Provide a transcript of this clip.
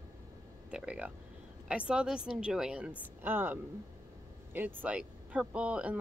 There we go. I saw this in Joann's. It's like purple and